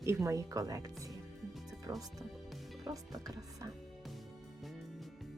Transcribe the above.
І в моїй колекції. Це просто, просто краса.